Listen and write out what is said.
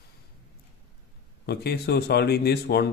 Okay, so solving this, 1